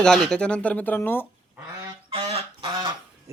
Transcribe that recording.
झाले. त्याच्यानंतर मित्रांनो.